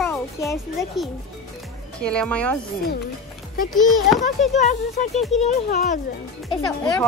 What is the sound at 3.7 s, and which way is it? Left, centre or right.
Speech, centre.